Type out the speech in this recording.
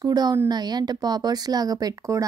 కూడా ఉన్నాయి, అంటే పాపర్స్ లాగా పెట్టుకోవడానికి.